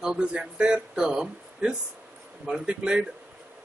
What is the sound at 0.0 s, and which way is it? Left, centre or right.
Speech, centre.